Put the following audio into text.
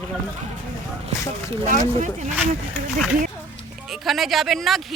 সব চিল্লামিল্লি করছে। এখানে যাবেন না।